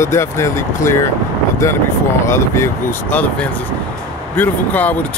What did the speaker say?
Definitely clear. I've done it before on other vehicles, other Venzas. Beautiful car with a